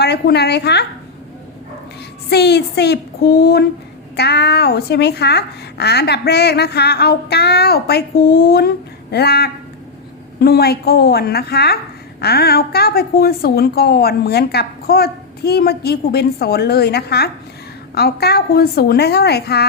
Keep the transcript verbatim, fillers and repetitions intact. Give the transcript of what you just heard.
อะไรคูณอะไรคะ สี่สิบ คูณ เก้า ใช่ไหมคะอ่าอันดับแรกนะคะ เอา เก้า ไปคูณหลัก หน่วยก่อนนะคะอ่าเอา เก้า ไปคูณ ศูนย์ ก่อนเหมือนกับข้อที่เมื่อกี้ครูเบนสอนเลยนะคะ เอา เก้า คูณ ศูนย์ ได้เท่าไหร่คะ